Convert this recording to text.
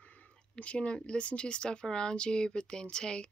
Listen to stuff around you, but then take